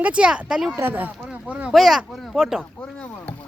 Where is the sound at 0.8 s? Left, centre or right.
Right.